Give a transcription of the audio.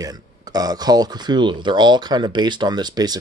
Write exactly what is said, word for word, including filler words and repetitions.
Uh, Call of Cthulhu. They're all kind of based on this basic.